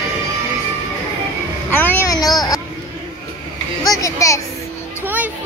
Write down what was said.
I don't even know. Look at this. 24.